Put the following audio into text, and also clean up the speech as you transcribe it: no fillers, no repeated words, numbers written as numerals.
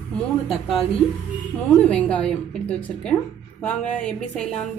3 தக்காளி, 3 வெங்காயம் எடுத்து வச்சுருக்கேன். வாங்க எப்படி செய்யலாம்னு.